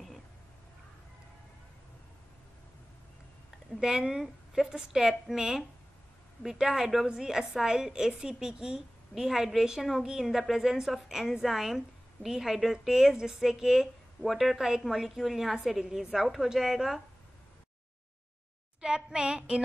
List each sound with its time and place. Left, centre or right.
3.8 s a woman's voice: centre
18.8 s a woman's voice: centre